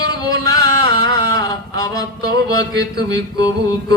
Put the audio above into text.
করব না, আমার তওবাকে তুমি কবুল।